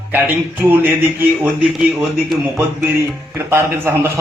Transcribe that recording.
Cutting চুল এদিকে ওদিকে ওদিকে মুখত বেরি, তার কাছে আমরা।